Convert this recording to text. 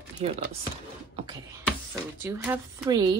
Here it goes. Okay, so we do have three.